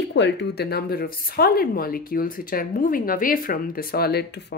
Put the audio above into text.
Equal to the number of solid molecules which are moving away from the solid to form.